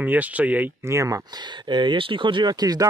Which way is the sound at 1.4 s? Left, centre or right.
Right.